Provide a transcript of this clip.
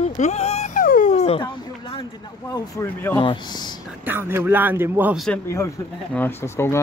That's the downhill landing that well threw me off. Nice. That downhill landing well sent me over there. Nice, let's go, guys.